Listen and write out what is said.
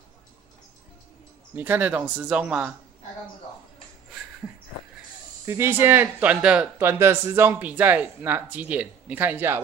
你看得懂时钟吗？他看不懂。弟弟现在短的时钟比在哪几点？你看一下。